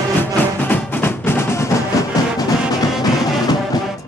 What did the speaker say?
(no speech)